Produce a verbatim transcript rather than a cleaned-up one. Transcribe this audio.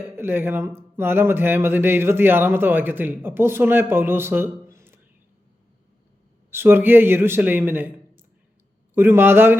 ലേഖനം നാലാം അധ്യായം അതിന്റെ ഇരുപത്തിയാറാമത്തെ വാക്യത്തിൽ അപ്പോസ്തലനായ പൗലോസ് സ്വർഗീയ യെരൂശലേമിനെ ഒരു മാതാവിനെ.